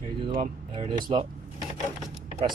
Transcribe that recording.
The other one. There it is, look. Press.